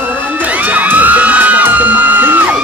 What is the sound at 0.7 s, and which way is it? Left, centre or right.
Music, right.